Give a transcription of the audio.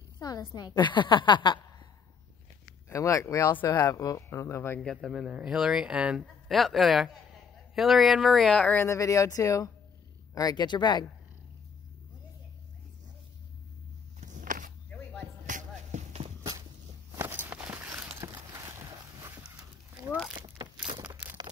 It's not a snake. And look, we also have, well, I don't know if I can get them in there. Hillary and, yep, there they are. Hillary and Maria are in the video too. All right, get your bag. What?